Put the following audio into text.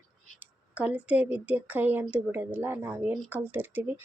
ಕಲಿತ ವಿದ್ಯೆ ಕೈ ಅಂತೂ ಬಿಡೋದಿಲ್ಲ. ನಾವೇನು ಕಲ್ತಿರ್ತೀವಿ.